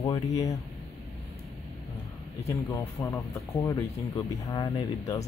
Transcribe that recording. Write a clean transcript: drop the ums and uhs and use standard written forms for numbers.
Here. You can go in front of the court or you can go behind it. It doesn't.